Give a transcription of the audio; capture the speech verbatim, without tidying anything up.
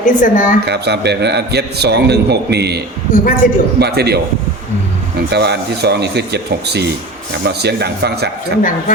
ปริศนา ครับสามแปดอันเจ็ดสองหนึ่งหกนี่ เออมาเทีเดียว มาเท่เดียว แต่ว่าอันที่สองนี่คือเจ็ดหกสี่ครับเนาะเสียงดังฟังชัดครับ เสียงดัง